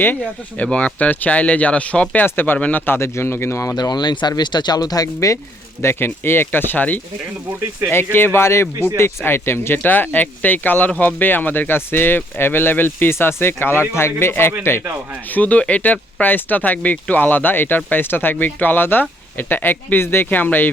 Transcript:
এবং আপনারা চাইলে যারা শপে আসতে পারবেন না তাদের জন্য কিন্তু আমাদের অনলাইন সার্ভিসটা চালু থাকবে। দেখেন এই একটা শাড়ি, একেবারে বুটিক্স আইটেম, যেটা একটাই কালার হবে, আমাদের কাছে অ্যাভেলেবেল পিস আছে, কালার থাকবে একটাই, শুধু এটার প্রাইসটা থাকবে একটু আলাদা, এটার প্রাইসটা থাকবে একটু আলাদা। এটা এক পিস দেখে আমরা এই